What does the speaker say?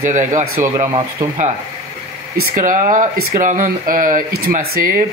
Bir dəqiqə osiloqrama tutum. Hə. İskranın itməsi.